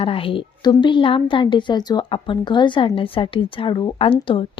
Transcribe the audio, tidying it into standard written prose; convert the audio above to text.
आहे. तुम्ही लांब दांडीचा जो आपण घर झाडण्यासाठी झाडू आणतो.